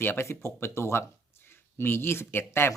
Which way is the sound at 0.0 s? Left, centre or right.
Left.